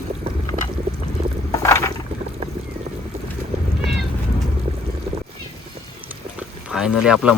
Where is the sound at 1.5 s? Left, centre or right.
Centre.